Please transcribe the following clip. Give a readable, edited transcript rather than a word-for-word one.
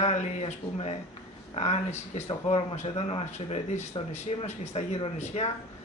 Ας πούμε, άνεση και στο χώρο μας εδώ να μας εξυπηρετήσει στο νησί μας και στα γύρω νησιά.